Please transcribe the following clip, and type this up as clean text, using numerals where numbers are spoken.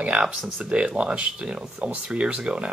app since the day it launched, you know, almost 3 years ago now.